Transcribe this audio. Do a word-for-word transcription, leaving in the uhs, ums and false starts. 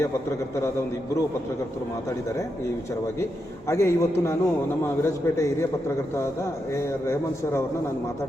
ಪತ್ರಕರ್ತರಾದ ಒಂದು ಇಬ್ಬರು ಪತ್ರಕರ್ತರು ಮಾತಾಡಿದ್ದಾರೆ ಈ ವಿಚಾರವಾಗಿ. ಹಾಗೆ ಇವತ್ತು ನಾನು ನಮ್ಮ ವಿರಾಜಪೇಟೆ ಹಿರಿಯ ಪತ್ರಕರ್ತರಾದ ಎ ರೆಹಮಾನ್ ಸರ್ ಅವ್ರನ್ನ ನಾನು ಮಾತಾಡ್.